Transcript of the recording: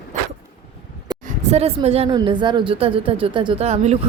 સરસ મજાનો નજારો જોતા જોતા જોતા જોતા અમે લોકો.